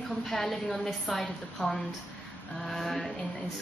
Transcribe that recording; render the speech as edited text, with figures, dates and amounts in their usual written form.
Compare living on this side of the pond in